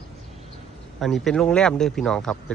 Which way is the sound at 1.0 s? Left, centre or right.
Centre.